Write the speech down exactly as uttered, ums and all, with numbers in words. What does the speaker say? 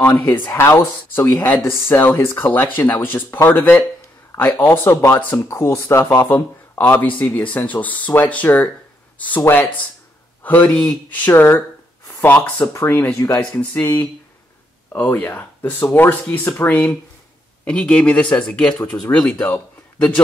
On his house, so he had to sell his collection. That was just part of it. I also bought some cool stuff off him. Obviously, the Essential sweatshirt, sweats, hoodie, shirt, Fox Supreme, as you guys can see. Oh yeah, the Swarovski Supreme. And he gave me this as a gift, which was really dope. The